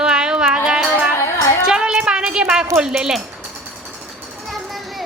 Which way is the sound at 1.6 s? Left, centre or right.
Centre.